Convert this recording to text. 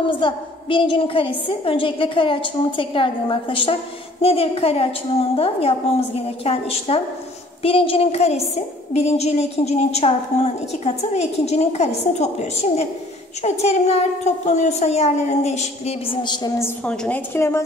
Birincinin karesi. Öncelikle kare açılımını tekrar edelim arkadaşlar. Nedir kare açılımında yapmamız gereken işlem? Birincinin karesi, birinci ile ikincinin çarpımının iki katı ve ikincinin karesini topluyoruz. Şimdi şöyle terimler toplanıyorsa yerlerin değişikliği bizim işlemimizin sonucunu etkilemez.